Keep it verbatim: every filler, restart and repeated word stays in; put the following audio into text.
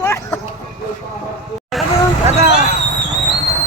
Tata.